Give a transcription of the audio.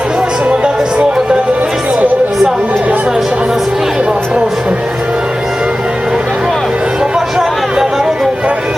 Просимо дати слово далі Лисі Олександрі. Я знаю, що вона з Києва. Прошу. Побажання для народу України.